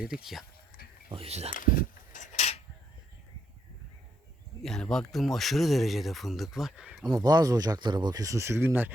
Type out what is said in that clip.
Dedik ya. O yüzden. Yani baktığım aşırı derecede fındık var. Ama bazı ocaklara bakıyorsun sürgünler.